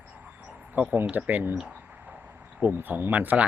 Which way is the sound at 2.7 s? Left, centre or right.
Right.